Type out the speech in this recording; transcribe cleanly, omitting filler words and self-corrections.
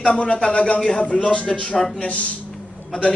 Mo na talagang you have lost that sharpness. Madali.